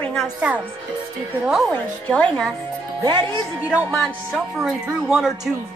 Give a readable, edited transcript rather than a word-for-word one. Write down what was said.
Ourselves. You could always join us. That is, if you don't mind suffering through one or two.